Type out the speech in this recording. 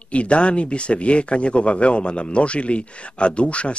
I dani bi se vijeka njegova veoma namnožili, a duša